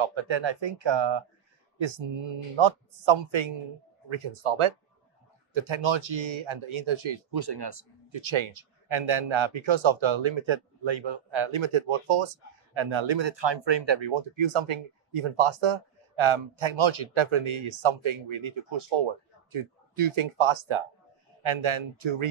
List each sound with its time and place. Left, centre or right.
0.0 s speech: right
7.2 s speech: right